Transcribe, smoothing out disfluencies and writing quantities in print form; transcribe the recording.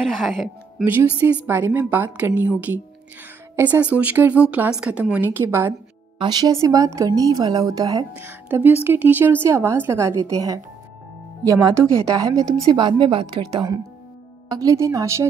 रहा है, मुझे उससे इस बारे में बात करनी होगी। ऐसा सोचकर वो क्लास ख़त्म होने के बाद आशिया से बात करने ही वाला होता है, तभी उसके टीचर उसे आवाज़ लगा देते हैं। यमातो कहता है, मैं तुमसे बाद में बात करता हूँ। अगले दिन आशिया